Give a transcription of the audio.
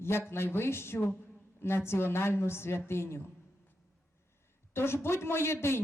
Як найвищу національну святиню. Тож будьмо єдині.